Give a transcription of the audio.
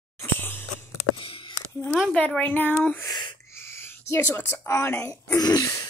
Okay. I'm on my bed right now. Here's what's on it.